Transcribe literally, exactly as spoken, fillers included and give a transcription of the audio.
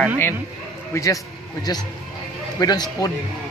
And we just we just we don't spoon.